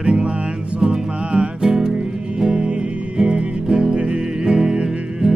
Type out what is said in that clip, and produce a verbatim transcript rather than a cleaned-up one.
Lines on my free day.